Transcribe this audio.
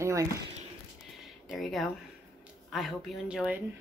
Anyway, there you go. I hope you enjoyed.